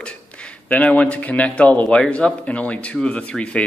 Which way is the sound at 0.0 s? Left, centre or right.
Centre.